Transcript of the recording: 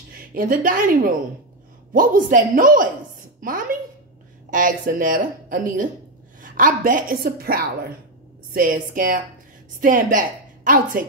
In the dining room. What was that noise, Mommy? Asked Anita. I bet it's a prowler, said Scamp. Stand back. I'll take